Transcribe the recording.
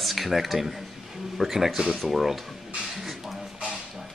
It's connecting. We're connected with the world.